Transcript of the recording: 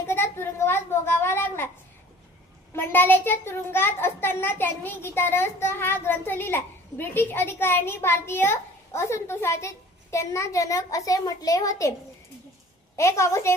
अनेकदा तुरुंगवास भोगावा लागला. मंडालेच्या तुरुंगात असताना त्यांनी गीतारहस्य हा ग्रंथ लिहिला. ब्रिटिश अधिकाऱ्यांनी भारतीय असंतोषाचे त्यांना जनक असे म्हटले होते. 1 ऑगस्ट.